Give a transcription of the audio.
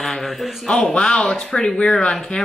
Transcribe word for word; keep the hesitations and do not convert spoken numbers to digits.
Either. Oh wow, looks pretty weird on camera.